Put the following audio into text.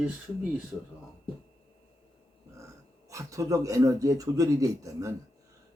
습이 있어서 화토적 에너지에 조절이 되어 있다면.